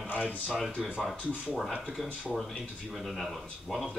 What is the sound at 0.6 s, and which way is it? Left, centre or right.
Speech, centre.